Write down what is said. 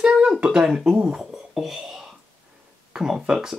Cereal, but then, ooh, oh, come on, focus.